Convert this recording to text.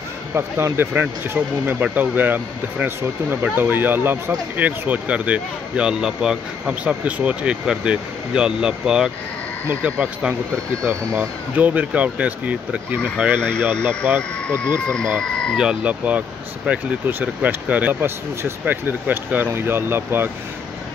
Pakistan different शोबों में बटा हुआ है, डिफरेंट सोचों में बटा हुआ है। या अल्लाह हम सब की एक सोच कर दे। या अल्लाह पाक हम सब की सोच एक कर दे। या अल्लाह पाक मुल्क पाकिस्तान को तरक्की अता फरमा, जो भी रुकावटें इसकी तरक्की में हायल हैं या अल्लाह पाक वो दूर फरमा। या अल्लाह पाक स्पेशली तुझसे रिक्वेस्ट कर रहे हैं, बस तुझसे स्पेशली रिक्वेस्ट कर रहा हूँ या अल्लाह पाक।